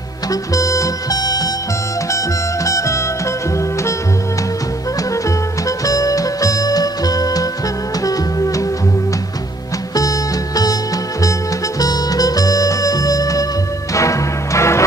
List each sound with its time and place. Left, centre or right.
0.3 s music: left
2.0 s music: left
5.7 s music: left
9.9 s music: left
11.8 s music: left